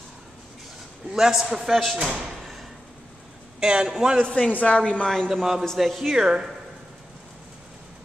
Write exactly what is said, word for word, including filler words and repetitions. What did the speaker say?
Less professional. And one of the things I remind them of is that here,